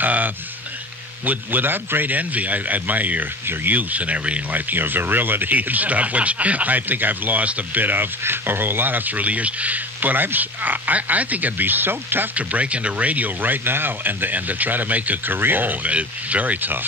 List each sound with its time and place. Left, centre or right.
0.0 s a sound: right
1.2 s speech: right
4.5 s speech: right
7.4 s speech: right
7.8 s speech: right
8.2 s speech: right
12.4 s speech: right
15.3 s speech: right
15.9 s speech: right